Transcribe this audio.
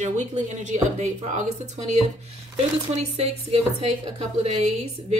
Your weekly energy update for August the 20th through the 26th, give or take a couple of days.